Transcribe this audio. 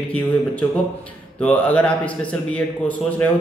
किए हुए बच्चों को। तो अगर आप स्पेशल बीएड को सोच रहे हो।